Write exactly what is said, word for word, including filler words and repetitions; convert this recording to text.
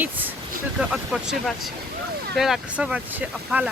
Nic, tylko odpoczywać, relaksować się, opalać.